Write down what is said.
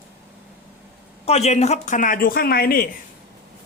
ก็เย็นนะครับ ขนาดอยู่ข้างในนี่